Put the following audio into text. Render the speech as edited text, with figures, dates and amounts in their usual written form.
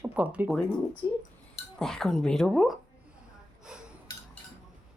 সব কমপ্লিট করে নিয়েছি। তা এখন বেরোবো।